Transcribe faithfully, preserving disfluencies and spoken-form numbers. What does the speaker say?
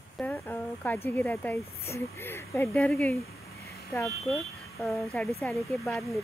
काजू गिरा था, इस मैं डर गई। तो आपको झाड़ू से आने के बाद में।